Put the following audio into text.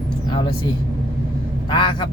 เอาละสิ ตาครับ